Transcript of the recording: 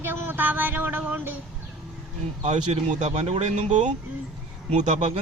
മൂത്താപ്പാന്റെ കൂടെ പോണ്ട്. അത് ശരി, മൂത്താപ്പാന്റെ കൂടെ എന്നും പോവും. മൂത്താപ്പാക്ക്.